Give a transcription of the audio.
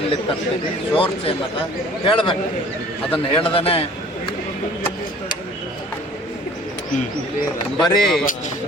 ಎಲ್ಲಿ ತರ್ತೀರಿ, ಸೋರ್ಸ್ ಏನದ ಹೇಳ್ಬೇಕು. ಅದನ್ನು ಹೇಳ್ದೇ ಬರೀ.